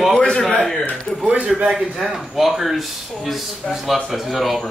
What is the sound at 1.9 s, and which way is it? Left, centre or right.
A man's voice, centre.